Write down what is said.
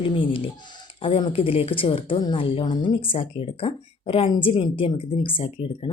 മീനില്ലേ, അത് നമുക്കിതിലേക്ക് ചേർത്ത് നല്ലോണം ഒന്ന് മിക്സാക്കി എടുക്കാം. ഒരു 5 മിനിറ്റ് നമുക്കിത് മിക്സാക്കി എടുക്കണം.